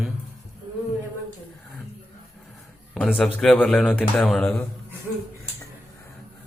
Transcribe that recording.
మన సబ్స్క్రైబర్లు ఏమైనా తింటారా మనకు?